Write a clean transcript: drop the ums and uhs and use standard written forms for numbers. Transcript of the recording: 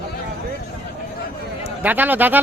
দাঁতালো, দাঁতালো।